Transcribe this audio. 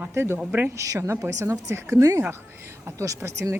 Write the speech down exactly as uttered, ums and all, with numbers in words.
Добре, що написано в цих книгах. А тож працівники.